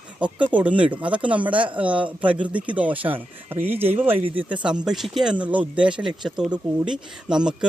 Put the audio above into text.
ഒക്കെ കൊടുന്നിടും. അതൊക്കെ നമ്മുടെ പ്രകൃതിക്ക് ദോഷമാണ്. അപ്പോൾ ഈ ജൈവ വൈവിധ്യത്തെ സംരക്ഷിക്കുക എന്നുള്ള ഉദ്ദേശ ലക്ഷ്യത്തോടു കൂടി നമുക്ക്.